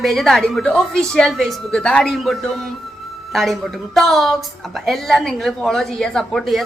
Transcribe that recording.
Page താടിയും പൊട്ടും official, Facebook താടിയും പൊട്ടും, താടിയും പൊട്ടും ടോക്സ്. അപ്പൊ എല്ലാം നിങ്ങൾ ഫോളോ ചെയ്യുക, സപ്പോർട്ട് ചെയ്യുക.